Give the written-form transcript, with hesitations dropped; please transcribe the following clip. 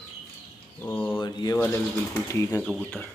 और ये वाले भी बिल्कुल ठीक हैं कबूतर।